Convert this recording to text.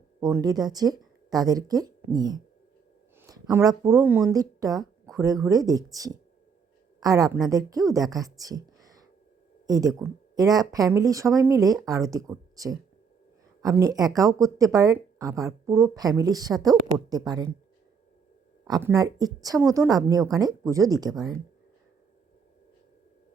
পণ্ডিত আছে তাদেরকে নিয়ে। আমরা পুরো মন্দিরটা ঘুরে ঘুরে দেখছি আর আপনাদেরকেও দেখাচ্ছি। এই দেখুন, এরা ফ্যামিলি সবাই মিলে আরতি করছে। আপনি একাও করতে পারেন, আবার পুরো ফ্যামিলির সাথেও করতে পারেন। আপনার ইচ্ছা মতন আপনি ওখানে পুজো দিতে পারেন।